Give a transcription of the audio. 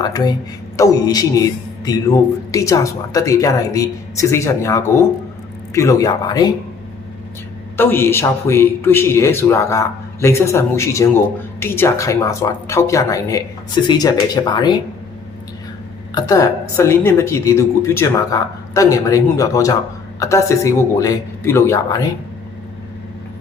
အတွင်းသုတ်ရည်ရှိနေသည်လို့တိကျစွာသက်သေပြနိုင်သည့်စစ်ဆေးချက်များကိုပြုလုပ်ရပါတယ်။သုတ်ရည်ရှာဖွေတွေ့ရှိတယ်ဆိုတာကလိင်ဆက်ဆံမှုရှိခြင်းကိုတိကျခိုင်မာစွာထောက်ပြနိုင်တဲ့စစ်ဆေးချက်ပဲဖြစ်ပါတယ်။အသက်14နှစ်မပြည့်သေးသူကိုပြုကျင့်မှာကသက်ငယ်မုဒိမ်းမှုမြောက်သောကြောင့်အသက်စစ်ဆေးဖို့ကိုလည်းပြုလုပ်ရပါတယ်။